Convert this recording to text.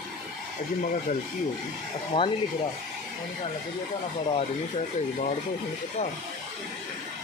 अजी मगर गलती होगी, आसमान नहीं लिख रहा। मैंने कहने लगा ये तो ना बड़ा आदमी से कई बार तो उसने पता।